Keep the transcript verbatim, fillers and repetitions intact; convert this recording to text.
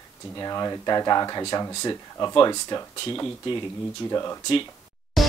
今天要带大家开箱的是 Avoice 的 T E D 零一 G 的耳机。